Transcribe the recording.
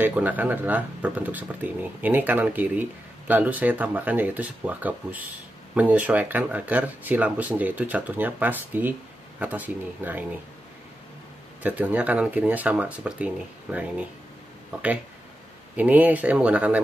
Saya gunakan adalah berbentuk seperti ini. Ini kanan kiri, lalu saya tambahkan yaitu sebuah gabus, menyesuaikan agar si lampu senja itu jatuhnya pas di atas ini. Nah, ini jatuhnya kanan kirinya sama seperti ini. Nah, ini oke. Ini saya menggunakan lem.